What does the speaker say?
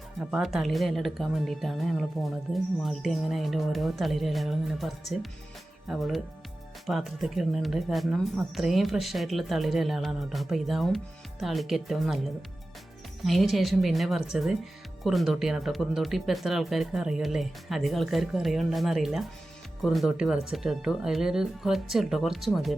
അപ്പോൾ ആ തളിരില എടുക്കാൻ വേണ്ടിയിട്ടാണ് ഞങ്ങൾ പോണത്. മാൾട്ടി അങ്ങനെ അതിന്റെ ഓരോ തളിരിലകളും ഇങ്ങനെ പറിച്ച് അവൾ പാത്രത്തേക്ക് ഇടുന്നുണ്ട്. കാരണം അത്രയും ഫ്രഷായിട്ടുള്ള തളിരിലകളാണ് കേട്ടോ. അപ്പോൾ ഇതാവും താളിക്ക് ഏറ്റവും നല്ലത്. അതിന് ശേഷം പിന്നെ പറിച്ചത് കുറുന്തോട്ടിയാണ് കേട്ടോ. കുറുന്തോട്ടി ഇപ്പോൾ എത്ര ആൾക്കാർക്ക് അറിയുമല്ലേ? അധികം ആൾക്കാർക്ക് അറിയുണ്ടെന്നറിയില്ല. കുറുന്തോട്ടി പറിച്ചിട്ട് ഇട്ടു. അതിലൊരു കുറച്ച് കേട്ടോ, കുറച്ച് മതി.